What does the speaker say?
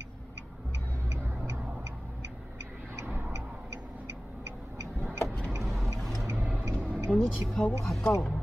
언니 집하고 가까워.